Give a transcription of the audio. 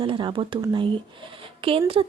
రాబోతూ ఉన్నాయి. కేంద్ర